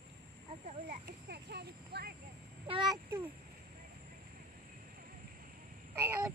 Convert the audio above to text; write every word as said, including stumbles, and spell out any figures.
Akak ulat nak cari keluarga. Batu. Hello.